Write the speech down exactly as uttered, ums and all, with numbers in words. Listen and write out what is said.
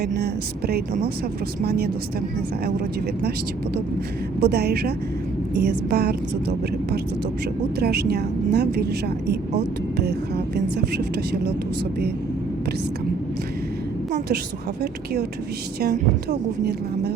Spray do nosa w Rossmannie dostępny za euro dziewiętnaście bodajże. I jest bardzo dobry, bardzo dobrze udrażnia, nawilża i odpycha, więc zawsze w czasie lotu sobie pryskam. Mam też słuchaweczki oczywiście, to głównie dla